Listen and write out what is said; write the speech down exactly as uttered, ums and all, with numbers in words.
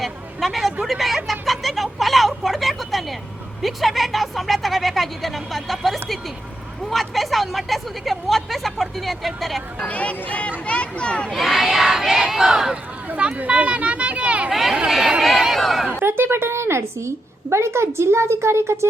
ನಮಗೆ ದುಡಿಮೆಗೆ ತಕ್ಕಂತೆ ನಾವು ಫಲ ಅವ್ರು ಕೊಡಬೇಕು ತಾನೆ. ಭಿಕ್ಷೆ ಬೇಡ ನಾವು ಸಂಬಳ ತಗೋಬೇಕಾಗಿದೆ ನಮ್ದು ಅಂತ ಪರಿಸ್ಥಿತಿ. ಮೂವತ್ತು ಪೈಸಾ ಒಂದು ಮೊಟ್ಟೆ ಸುಲಿದಕ್ಕೆ ಮೂವತ್ತು ಪೈಸಾ ಕೊಡ್ತೀನಿ ಅಂತ ಹೇಳ್ತಾರೆ. ಸಂಬಳ ನಮಗೆ. ಪ್ರತಿಭಟನೆ ನಡೆಸಿ ಬಳಿಕ ಜಿಲ್ಲಾಧಿಕಾರಿ ಕಚೇರಿ.